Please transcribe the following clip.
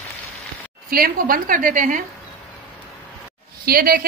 Flame को बंद कर देते हैं। ये देखें।